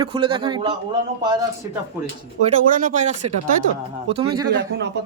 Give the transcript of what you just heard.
খুলে দেখান একটু। ওড়ানো পায়রা সেট আপ করেছি। ওইটা ওড়ানো পায়রার সেট, তাই তো? হ্যাঁ। কিন্তু প্রথমে যেটা এখন আপাতত।